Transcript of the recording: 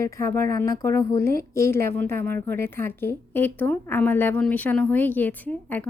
খাবার রান্না করা হলে এই লবণটা আমার ঘরে থাকে। এই তো আমার লবণ মেশানো হয়ে গিয়েছে। এখন।